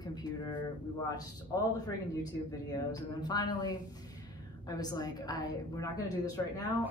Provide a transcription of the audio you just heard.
Computer. We watched all the friggin' YouTube videos, and then finally I was like, we're not gonna do this right now.